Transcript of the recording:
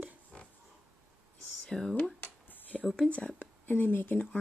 So it opens up and they make an